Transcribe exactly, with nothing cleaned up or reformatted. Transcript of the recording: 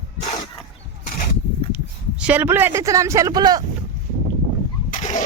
షెల్పులు పెట్టించినాం, షెల్పులు.